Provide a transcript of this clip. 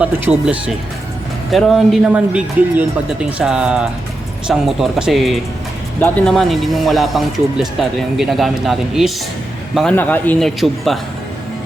Pa to tubeless eh. Pero hindi naman big deal yun pagdating sa isang motor kasi dati naman hindi nung wala pang tubeless tire, yung ginagamit natin is mga naka inner tube pa.